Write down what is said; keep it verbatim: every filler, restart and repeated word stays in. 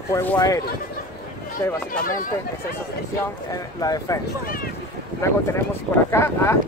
Juego aéreo. Okay, básicamente esa es su función en la defensa. Luego tenemos por acá a